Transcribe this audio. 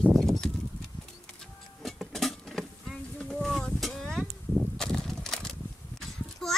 And water. Put.